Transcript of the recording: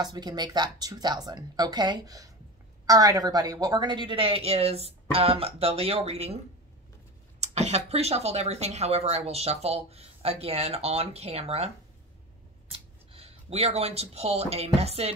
We can make that 2,000, okay? All right, everybody, what we're going to do today is the Leo reading. I have pre-shuffled everything. However, I will shuffle again on camera. We are going to pull a message.